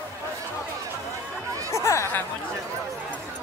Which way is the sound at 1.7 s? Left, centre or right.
Left.